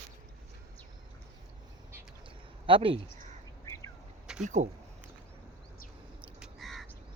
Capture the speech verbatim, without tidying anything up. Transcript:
આપણી ઇકો.